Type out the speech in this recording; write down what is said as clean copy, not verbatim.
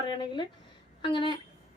പറയുകയാണെങ്കിൽ അങ്ങനെ.